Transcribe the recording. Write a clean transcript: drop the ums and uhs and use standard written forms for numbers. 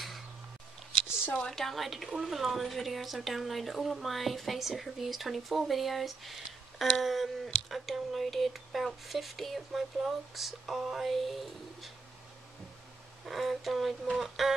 So I've downloaded all of Alana's videos, I've downloaded all of my Faces Reviews 24 videos, I've downloaded about 50 of my vlogs, I've downloaded more,